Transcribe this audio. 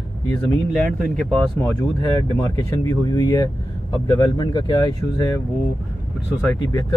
ये ज़मीन लैंड तो इनके पास मौजूद है, डिमार्केशन भी हुई हुई है। अब डेवलपमेंट का क्या इश्यूज़ है वो कुछ सोसाइटी बेहतर।